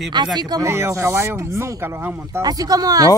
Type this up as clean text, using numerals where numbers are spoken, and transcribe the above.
Así como ellos caballos nunca los han montado. Así como